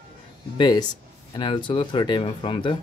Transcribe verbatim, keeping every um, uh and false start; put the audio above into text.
base and also the thirty millimeters from the.